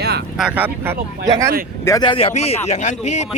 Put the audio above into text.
อ่ะครับครับอย่างนั้นเดี๋ยวพี่อย่างนั้นพี่